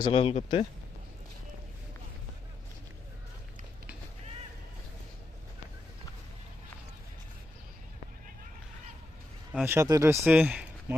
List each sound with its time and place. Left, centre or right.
0.0 s speech: left
9.5 s speech: centre